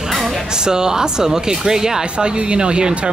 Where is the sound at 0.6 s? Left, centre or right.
Centre.